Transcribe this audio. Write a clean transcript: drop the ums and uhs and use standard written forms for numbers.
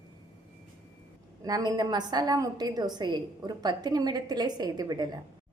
நாம் இந்த மசாலா முட்டை தோசையை ஒரு 10 நிமிடத்திலே செய்து விடலாம்.